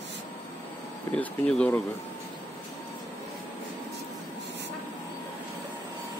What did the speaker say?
В принципе, недорого.